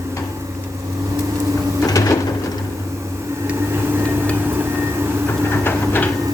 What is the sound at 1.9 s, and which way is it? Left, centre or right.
Printer, left.